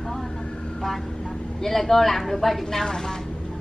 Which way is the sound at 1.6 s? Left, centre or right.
Centre.